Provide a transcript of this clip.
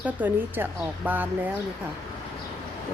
ก็ตัวนี้จะออกบานแล้วนี่ค่ะ